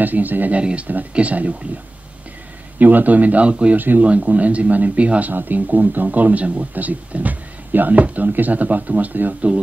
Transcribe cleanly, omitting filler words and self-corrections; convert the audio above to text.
Käsiinsä ja järjestävät kesäjuhlia. Juhlatoiminta alkoi jo silloin, kun ensimmäinen piha saatiin kuntoon 3 vuotta sitten, ja nyt on kesätapahtumasta jo tullut.